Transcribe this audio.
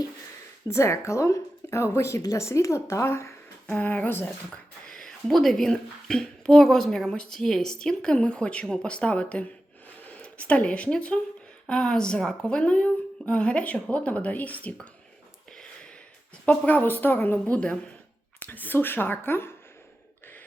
Дзеркало, вихід для світла та розеток. Буде він по розмірам ось цієї стінки. Ми хочемо поставити столешницю з раковиною, гаряча, холодна вода і стік. По праву сторону буде сушарка.